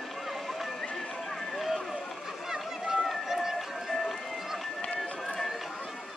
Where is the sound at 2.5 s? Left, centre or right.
Centre.